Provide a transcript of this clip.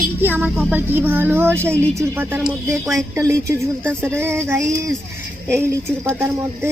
কি আমার কপাল কি ভালো, সেই লিচুর পাতার মধ্যে কয়েকটা লিচু ঝুলতেছে রে গাইস। এই লিচুর পাতার মধ্যে।